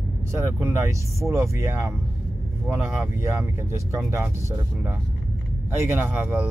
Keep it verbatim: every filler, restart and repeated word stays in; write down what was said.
Serekunda is full of yam. If you wanna have yam, you can just come down to Serekunda. Are you gonna have a